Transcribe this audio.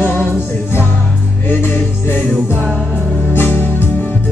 Está en este lugar.